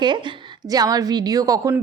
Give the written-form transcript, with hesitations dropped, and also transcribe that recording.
যে আমার ভিডিও কখন।